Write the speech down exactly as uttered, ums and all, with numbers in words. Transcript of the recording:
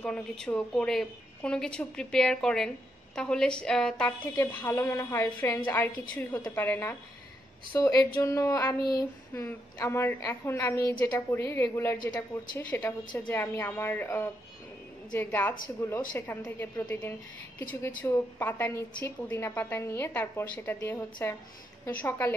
কোনো কিছু করে কোনো কিছু প্রিপেয়ার করেন, তাহলে তার থেকে ভালো মনে হয় ফ্রেন্ডস আর কিছুই হতে পারে না। সো এর জন্য আমি আমার এখন আমি যেটা করি, রেগুলার যেটা করছি সেটা হচ্ছে যে আমি আমার যে গাছগুলো সেখান থেকে প্রতিদিন কিছু কিছু পাতা নিচ্ছি, পুদিনা পাতা নিয়ে তারপর সেটা দিয়ে হচ্ছে সকালে।